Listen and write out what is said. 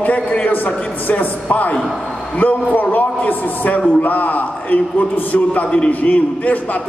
Qualquer criança aqui dissesse: pai, não coloque esse celular enquanto o senhor está dirigindo, deixa para